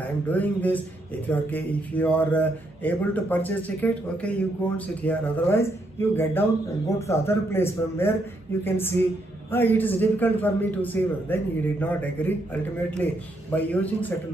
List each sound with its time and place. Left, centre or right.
0.3 s a man's voice: centre